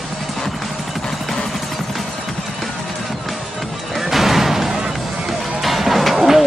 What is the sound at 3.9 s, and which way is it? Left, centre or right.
Music, centre.